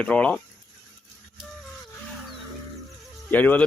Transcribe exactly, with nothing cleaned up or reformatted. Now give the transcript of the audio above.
മീറ്ററോളം എഴുപത്.